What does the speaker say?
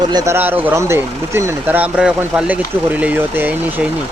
করলে তারা আরো গরম দেইন, বুঝছইন না নি? তারা আমরারে কইন পারলে কিচ্ছু করিলাইও, তে এই নি সেই নি।